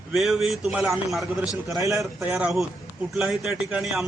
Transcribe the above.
वेळोवेळी तुम्हाला आम्ही मार्गदर्शन करायला तयार आहोत. कुठलाही त्या ठिकाणी.